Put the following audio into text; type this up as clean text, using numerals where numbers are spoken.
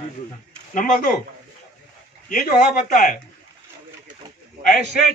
Number 2, ये जो हरा पत्ता है, ऐसे।